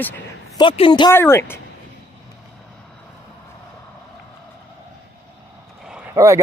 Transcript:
Fucking tyrant. All right, guys.